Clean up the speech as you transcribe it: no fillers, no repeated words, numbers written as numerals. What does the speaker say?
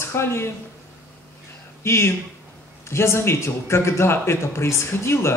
Пасхалии. И я заметил, когда это происходило,